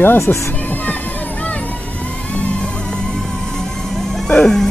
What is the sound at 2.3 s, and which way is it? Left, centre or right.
Music, left.